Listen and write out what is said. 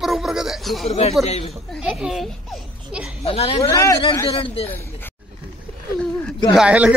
ऊपर, ऊपर कर दे। ऊपर बैठ जाइए। ना, रहने दे, रहने दे, रहने दे, रहने दे। घायल।